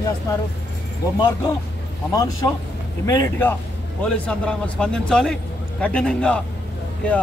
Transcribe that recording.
చేస్తున్నారు. దుర్మార్గం, అమానుషం. ఇమీడియట్గా పోలీసు యంత్రాంగం స్పందించాలి. కఠినంగా.